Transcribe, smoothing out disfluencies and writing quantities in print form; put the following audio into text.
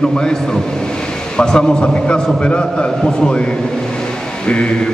Maestro. Pasamos a Picasso Perata, al pozo de